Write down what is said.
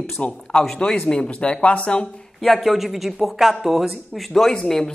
aos dois membros da equação e aqui eu dividi por 14 os dois membros.